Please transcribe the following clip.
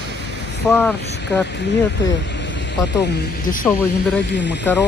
Фарш, котлеты, потом дешевые недорогие макароны.